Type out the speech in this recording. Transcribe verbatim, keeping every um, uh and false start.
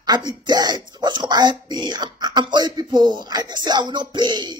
I'm in debt. You must come and help me. I'm, I'm owing people. I didn't say I will not pay.